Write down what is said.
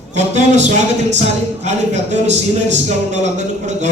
కొత్త వాళ్ళు స్వాగతించాలి, కానీ పెద్దోళ్ళు సీనియర్స్గా ఉన్న వాళ్ళందరినీ కూడా.